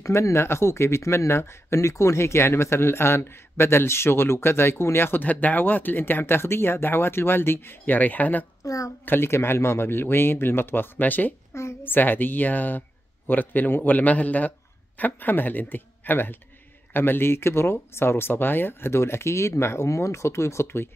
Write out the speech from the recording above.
بيتمنى أخوك بيتمنى انه يكون هيك، يعني مثلا الآن بدل الشغل وكذا يكون ياخذ هالدعوات اللي انت عم تاخذيها، دعوات الوالدة. يا ريحانة. نعم. خليك مع الماما وين؟ بالمطبخ، ماشي؟ ماشي. ساعديها ورتبي ولا ما هلا؟ حمهل انت، حمهل. اما اللي كبروا صاروا صبايا، هدول أكيد مع أمهم خطوة بخطوة.